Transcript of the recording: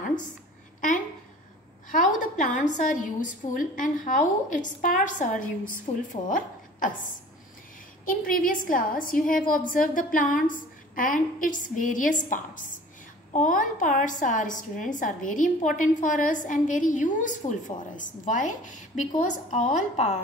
And how the plants are useful and how its parts are useful for us. In previous class, you have observed the plants and its various parts. All parts are, students, are very important for us and very useful for us. Why? Because all parts